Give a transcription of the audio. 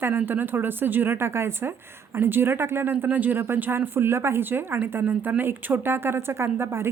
त्यानंतर थोडंसं जिरं टाकायचं आहे आणि जिरं टाकल्यानंतर जिरं पण छान फुललं पाहिजे. आणि त्यानंतर एक छोट्या आकाराचा कांदा बारीक.